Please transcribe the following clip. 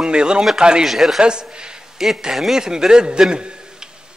Nniḍen umi qqaren yejhel xas, itthem-it mebla ddenb.